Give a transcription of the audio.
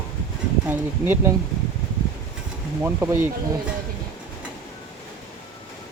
ให้อีกนิดนึง ม้วนเข้าไปอีก ก็เลยเลยทีนี้